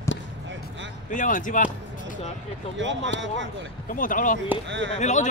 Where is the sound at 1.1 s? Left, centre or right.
Left.